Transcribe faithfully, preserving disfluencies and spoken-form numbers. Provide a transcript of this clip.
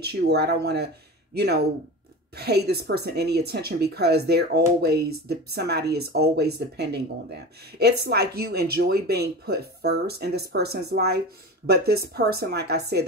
You, or I don't want to, you know, pay this person any attention because they're always, somebody is always depending on them. It's like you enjoy being put first in this person's life, but this person, like I said,